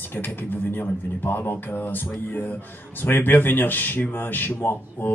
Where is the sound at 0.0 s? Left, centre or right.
Left.